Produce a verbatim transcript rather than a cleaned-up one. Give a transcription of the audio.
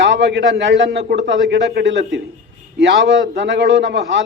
ಯಾವ ಗಿಡ ನೆಳ್ಳನ್ನು ಕೊಡ್ತದ ಗಿಡ ಕಡಿಲತ್ತೀವಿ. ಯಾವ ದನಗಳು ನಮಗೆ ಹಾಲು.